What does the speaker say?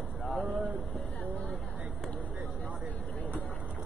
All right.